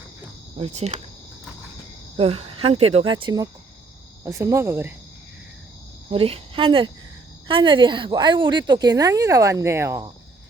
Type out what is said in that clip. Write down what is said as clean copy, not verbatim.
옳지. 그 항태도 같이 먹고 어서 먹어 그래. 우리 하늘이하고 아이고 우리 또 개낭이가 왔네요.